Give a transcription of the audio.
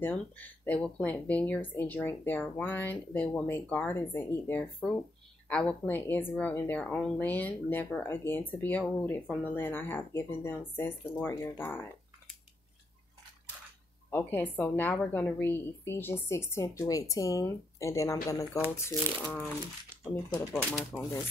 Them. They will plant vineyards and drink their wine. They will make gardens and eat their fruit. I will plant Israel in their own land, never again to be uprooted from the land I have given them, says the Lord your God. Okay, so now we're going to read Ephesians 6:10 through 18, and then I'm going to go to, let me put a bookmark on this.